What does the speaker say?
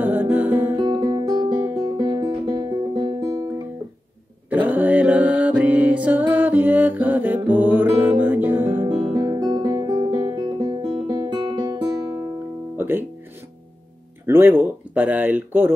Trae la brisa vieja de por la mañana. ¿Ok? Luego, para el coro.